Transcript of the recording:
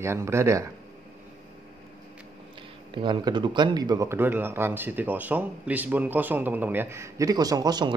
Berada. Dengan kedudukan di babak kedua adalah Run City 0, Lisbon 0 teman-teman ya. Jadi 0-0.